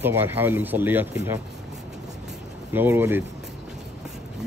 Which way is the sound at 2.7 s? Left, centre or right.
Centre.